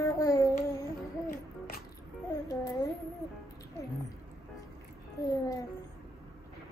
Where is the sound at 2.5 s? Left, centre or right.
Centre.